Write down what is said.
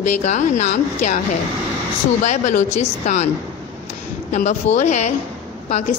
का नाम क्या है? सूबा बलूचिस्तान। नंबर 4 है, पाकिस्तान।